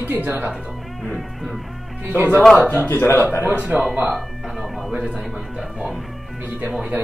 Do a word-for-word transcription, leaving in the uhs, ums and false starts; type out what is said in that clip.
ピーケーじゃなかったと思う。うん。うん。翔太はピーケーじゃなかった、あれは。もちろん、まあ、あの、まあ、上田さん今言った、もう、右手も左。